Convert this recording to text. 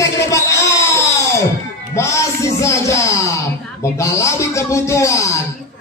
Ke depan, oh, masih saja mengalami kebutuhan.